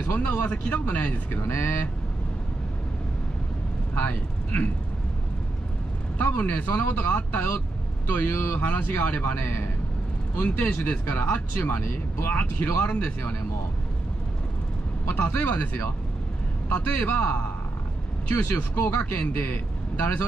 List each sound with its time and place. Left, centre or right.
0.0 s speech: left
1.4 s speech: left
3.9 s speech: left
6.1 s speech: left
9.3 s speech: left
10.3 s speech: left
12.9 s speech: left
15.0 s speech: left
18.3 s speech: left
19.1 s a man's voice: left